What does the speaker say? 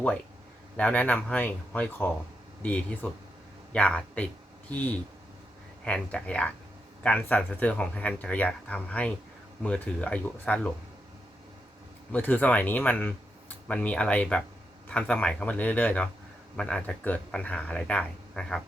ด้วย แล้วแนะนำให้ห้อยคอดีที่สุด อย่าติดที่ แฮนด์จักรยาน การสั่นสะเทือนของแฮนด์จักรยานทำให้มือถืออายุสั้นลง มือถือสมัยนี้มันมีอะไรแบบทันสมัยเข้ามาเรื่อยๆเนาะ มันอาจจะเกิดปัญหาอะไรได้นะครับ